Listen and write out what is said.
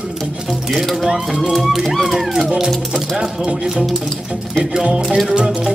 Get a rock and roll feeling in your bones, put taps on your toes. Get gone, get a rhythm.